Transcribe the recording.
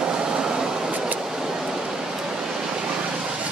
(no speech)